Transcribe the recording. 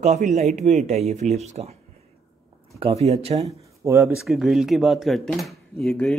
काफ़ी light weight है ये फ़िलिप्स का, काफ़ी अच्छा है। और अब इसके ग्रिल की बात करते हैं। ये ग्रिल।